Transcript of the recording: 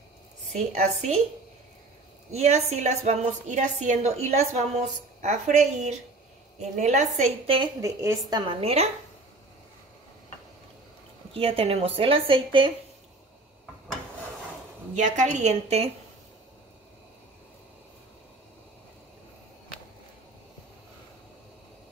Sí, así. Y así las vamos a ir haciendo y las vamos a freír en el aceite de esta manera. Aquí ya tenemos el aceite ya caliente.